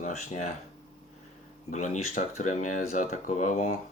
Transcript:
Odnośnie gloniszcza, które mnie zaatakowało.